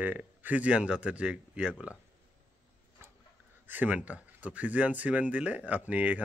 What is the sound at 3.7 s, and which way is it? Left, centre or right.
Speech, centre.